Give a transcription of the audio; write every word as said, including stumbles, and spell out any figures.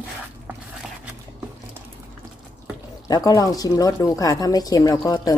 แล้วก็ลองชิมรสดูค่ะถ้าไม่เค็มเราก็เติม